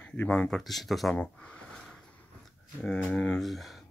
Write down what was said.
I mamy praktycznie to samo.